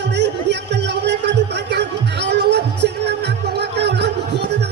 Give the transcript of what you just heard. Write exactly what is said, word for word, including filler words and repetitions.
นี้ยังเป็นรองเล็กมาที่ปานกลางเอาละวะเสียงลำนักบอกว่าเก้าล้านโฆษณา